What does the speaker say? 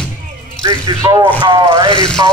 64 car, 84.